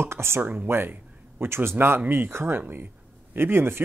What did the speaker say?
Look a certain way, which was not me currently. Maybe in the future.